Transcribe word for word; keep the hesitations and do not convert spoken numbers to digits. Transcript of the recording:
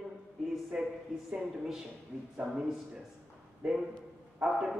He said he sent a mission with some ministers. Then after two.